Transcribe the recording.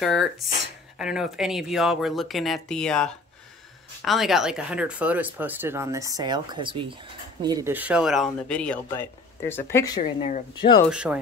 Skirts. I don't know if any of y'all were looking at the, I only got like 100 photos posted on this sale because we needed to show it all in the video, but there's a picture in there of Joe showing.